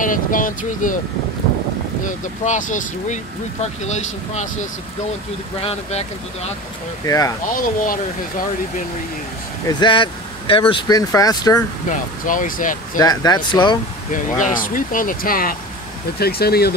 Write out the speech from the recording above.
It's gone through the process, the repercolation process of going through the ground and back into the aquifer. Yeah. All the water has already been reused. Is that ever spin faster? No, it's always that slow? Yeah, you got a sweep on the top that takes any of